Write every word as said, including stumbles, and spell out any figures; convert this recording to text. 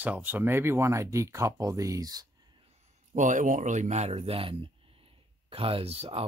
So maybe when I decouple these, well, it won't really matter then, 'cause I'll